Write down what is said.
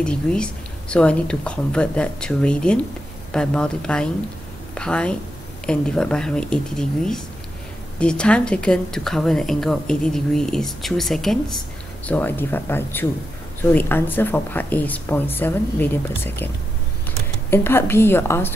Degrees, so I need to convert that to radian by multiplying pi and divide by 180 degrees. The time taken to cover an angle of 80 degrees is 2 seconds, so I divide by 2. So the answer for part A is 0.7 radian per second. In part B, you're asked